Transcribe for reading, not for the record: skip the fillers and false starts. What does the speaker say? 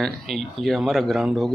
ये हमारा ग्राउंड हो गया।